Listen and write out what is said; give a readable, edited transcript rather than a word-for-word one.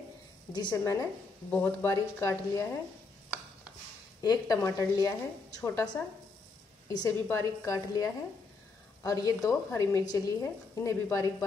जिसे मैंने बहुत बारीक काट लिया है। एक टमाटर लिया है छोटा सा, इसे भी बारीक काट लिया है। और ये 2 हरी मिर्ची ली है, इन्हें भी बारीक।